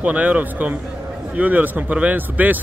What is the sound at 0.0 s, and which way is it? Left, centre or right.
A man's voice, centre.